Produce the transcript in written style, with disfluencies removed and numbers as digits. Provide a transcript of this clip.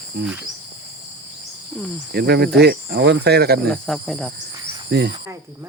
เห็นไหมแม่ตุ้ยเอาวันใส่แล้วกันเนี่ย โทรศัพท์ไฟดับ นี่ ได้ที่มา